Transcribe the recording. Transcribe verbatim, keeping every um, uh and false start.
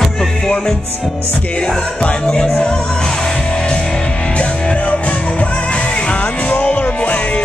Performance skating by Melissa Pereira. On rollerblades.